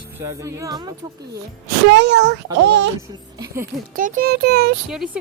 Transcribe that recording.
Bir şeyler deneyelim Suyu ama bakalım. çok iyi. Şöyle. Hadi o zaman görüşürüz. Görüşürüz. Görüşürüz.